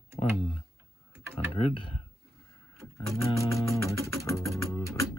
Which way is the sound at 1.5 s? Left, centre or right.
Centre.